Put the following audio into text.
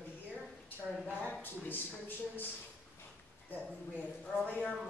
Here, turn back to the scriptures that we read earlier.